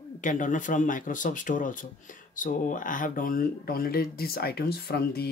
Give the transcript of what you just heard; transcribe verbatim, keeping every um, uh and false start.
You can download from Microsoft Store also. So I have down downloaded these iTunes from the.